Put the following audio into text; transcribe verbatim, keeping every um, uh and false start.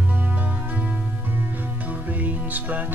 The rain splatters.